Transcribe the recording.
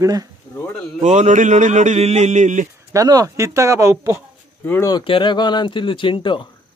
ಓ ನೋಡಿ ನೋಡಿ ನೋಡಿ, ಇಲ್ಲಿ ಇಲ್ಲಿ ಇಲ್ಲಿ ನಾನು ಇತ್ತಾಗ ಬಾ ಉಪ್ಪು. ಇವಳು ಕೆರೆಗೋನ ಅಂತಿದ್ಲು ಚಿಂಟು.